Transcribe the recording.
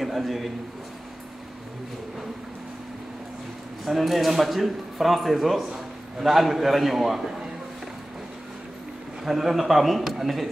Algérie. Xene ne'eena Mathilde, française o, ndaa Angleterre a ñoowa. Xene refna paamum a ne'e.